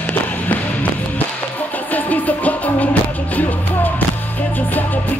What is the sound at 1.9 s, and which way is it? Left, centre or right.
Music, left.